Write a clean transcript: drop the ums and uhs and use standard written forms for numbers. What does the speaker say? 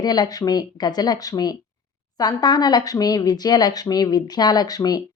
Dhairyalakshmi, Gajalakshmi, Santana Lakshmi, Vijayalakshmi, Vidyalakshmi.